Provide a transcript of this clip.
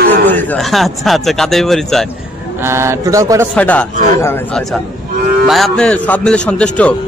আচ্ছা আচ্ছা, কাঁধেই পরিচয়। টোটাল কয়টা? 6টা। আচ্ছা ভাই, আপনি সব মিলে সন্তুষ্ট?